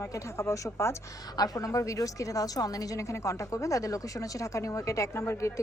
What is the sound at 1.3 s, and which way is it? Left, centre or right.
A woman's voice, left.